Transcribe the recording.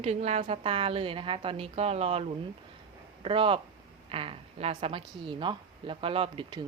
ถึงลาวสตาร์เลยนะคะ ตอนนี้ก็รอหลุน รอบ ลาวสามัคคีเนาะแล้วก็รอบดึกถึง